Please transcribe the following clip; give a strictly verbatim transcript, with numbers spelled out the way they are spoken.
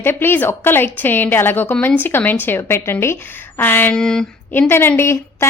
Please ఒక్క like చేయండి, అలాగే ఒక మంచి కమెంట్ పెట్టండి. అండ్ ఇంతేనండి.